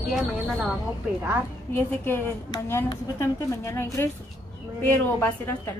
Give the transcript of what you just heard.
El día de mañana la van a operar. Fíjese que mañana, supuestamente mañana ingreso, pero va a ser hasta el